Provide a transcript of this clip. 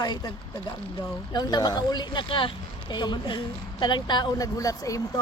Ay, taga-Agdao. Naunta makauli na ka. Kay ang tanang tao naghulat sa imo.